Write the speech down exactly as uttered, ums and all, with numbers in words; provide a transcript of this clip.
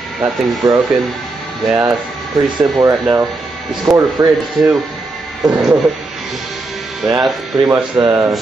That thing's broken. Yeah, it's pretty simple right now. We scored a fridge too. Yeah, that's pretty much the.